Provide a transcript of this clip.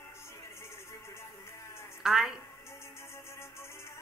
I.